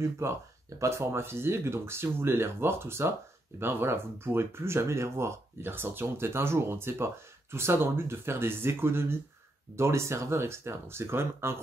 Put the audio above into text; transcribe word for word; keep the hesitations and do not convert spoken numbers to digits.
Nulle part. Il n'y a pas de format physique, donc si vous voulez les revoir, tout ça, et ben voilà, vous ne pourrez plus jamais les revoir. Ils les ressortiront peut-être un jour, on ne sait pas. Tout ça dans le but de faire des économies dans les serveurs, et cetera. Donc c'est quand même incroyable.